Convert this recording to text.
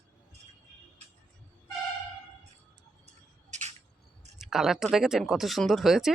কালারটা দেখেছেন কত সুন্দর হয়েছে?